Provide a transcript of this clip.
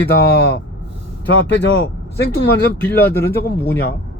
저 앞에 저 생뚱맞은 빌라들은 저건 뭐냐?